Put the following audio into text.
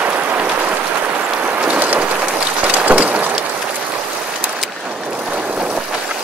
(no speech)